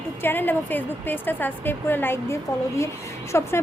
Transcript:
YouTube channel এবং Facebook পেজটা subscribe করে লাইক দিয়ে ফলো দিয়ে সবসময়।